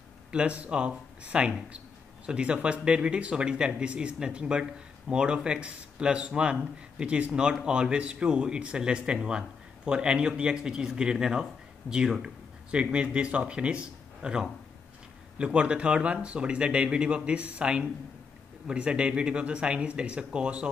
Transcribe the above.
plus of sin x. So this is the first derivative. So what is that? This is nothing but mod of x plus 1, which is not always true. It's a less than 1 for any of the x which is greater than of 0 to. So it means this option is wrong. Look for the third one. So what is the derivative of this sine? What is the derivative of the sine is? There is a cos of